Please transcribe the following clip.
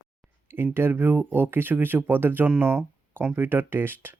Interview ও কিছু কিছু পদের জন্য কম্পিউটার টেস্ট।